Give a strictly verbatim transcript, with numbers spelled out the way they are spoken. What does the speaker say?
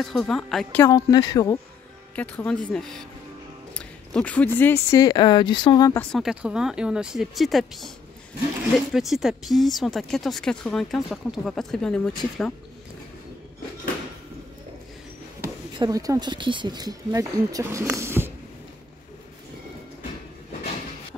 quatre-vingts à quarante-neuf euros quatre-vingt-dix-neuf. Donc je vous disais, c'est euh, du cent vingt par cent quatre-vingts et on a aussi des petits tapis. Les petits tapis sont à quatorze quatre-vingt-quinze. Par contre, on voit pas très bien les motifs là. Fabriqué en Turquie, c'est écrit. Made in Turkey.